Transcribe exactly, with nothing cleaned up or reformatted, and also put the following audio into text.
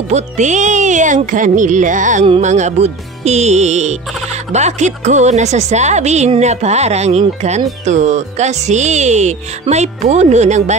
Puti ang kanilang mga budhi. Bakit ko nasasabi na parang engkanto? Kasi may puno ng